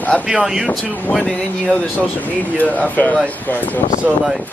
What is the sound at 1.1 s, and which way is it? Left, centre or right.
Speech, left.